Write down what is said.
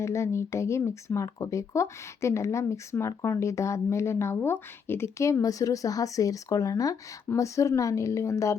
ಎಲ್ಲ ನೀಟಾಗಿ ಮಿಕ್ಸ್ ಮಾಡ್ಕೋಬೇಕು. ಇದನ್ನೆಲ್ಲ ಮಿಕ್ಸ್ ಮಾಡ್ಕೊಂಡಿದ್ದಾದಮೇಲೆ ನಾವು ಇದಕ್ಕೆ ಮೊಸರು ಸಹ ಸೇರಿಸ್ಕೊಳ್ಳೋಣ. ಮೊಸರು ನಾನಿಲ್ಲಿ ಒಂದು.